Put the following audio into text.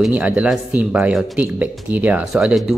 Ini adalah symbiotic bacteria. So ada dua.